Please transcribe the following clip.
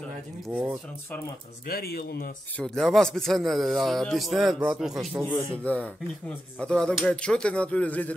Вот. Трансформатор сгорел у нас. Все, для вас специально объясняет братуха, чтобы это, да. А то говорит, что ты в натуре зритель.